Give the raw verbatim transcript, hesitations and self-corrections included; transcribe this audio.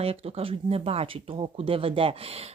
Як то кажуть, не бачить того, куди веде.